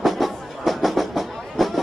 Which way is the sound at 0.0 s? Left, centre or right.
Centre.